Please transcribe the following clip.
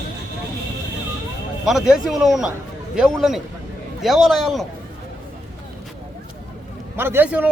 మన దేశంలో ఉన్న దేవుళ్ళని, దేవాలయాలను, మన దేశంలో.